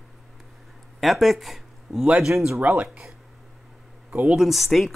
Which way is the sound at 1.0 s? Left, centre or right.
Centre.